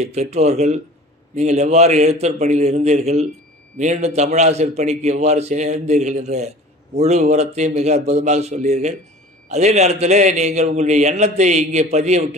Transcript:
பெற்றோர்கள், நீங்கள் எவ்வாறு எழுத்தர் பணியில் இருந்தீர்கள், மீண்டும் தமிழாசிரியர் பணிக்கு எவ்வாறு சேர்ந்தீர்கள் என்ற முழு விவரத்தையும் மிக அற்புதமாக சொன்னீர்கள். அதே நேரத்தில் நீங்கள் உங்களுடைய எண்ணத்தை இங்கே பதிய விட்டு.